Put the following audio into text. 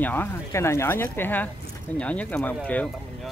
Nhỏ, cái này nhỏ nhất đi ha. Cái nhỏ nhất là 1 triệu.